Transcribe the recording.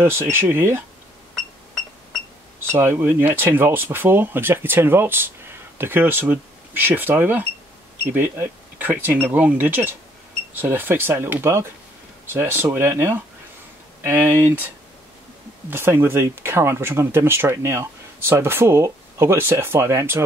Cursor issue here. So when you had 10 volts before, exactly 10 volts, the cursor would shift over. You'd be correcting the wrong digit. So they fixed that little bug. So that's sorted out now. And the thing with the current, which I'm going to demonstrate now. So before, I've got a set of 5 amps.